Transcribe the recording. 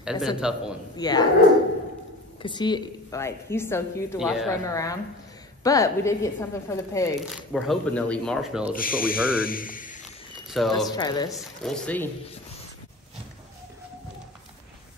That's been a tough one. Yeah. Because he's so cute to watch run around. But we did get something for the pigs. We're hoping they'll eat marshmallows. That's what we heard. So let's try this. We'll see.